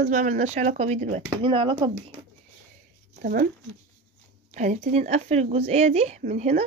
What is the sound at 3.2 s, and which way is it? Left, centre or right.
Speech, right.